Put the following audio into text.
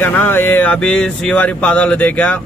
ये अभी श्रीवारी पादालु देखा।